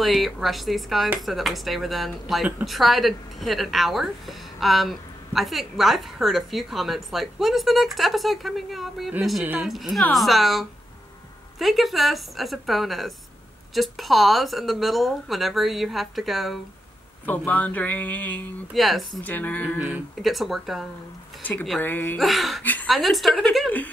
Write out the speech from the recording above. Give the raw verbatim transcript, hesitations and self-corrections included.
Rush these guys so that we stay within, like, try to hit an hour. Um, I think I've heard a few comments like, when is the next episode coming out? We miss you guys. Mm-hmm. So think of this as a bonus. Just pause in the middle whenever you have to go. Fold laundry. Yes. Some dinner. Mm-hmm. Get some work done. Take a Yeah. break. And then start it again.